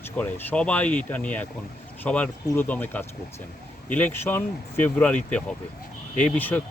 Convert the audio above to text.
করে, সবাই এটা নিয়ে এখন সবার পুরোদমে কাজ করছেন। ইলেকশন ফেব্রুয়ারিতে হবে, এই বিষয়ে।